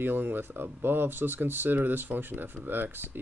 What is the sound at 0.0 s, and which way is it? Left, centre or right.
Speech, right.